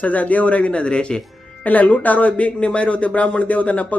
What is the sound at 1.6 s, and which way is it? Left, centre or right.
Speech, left.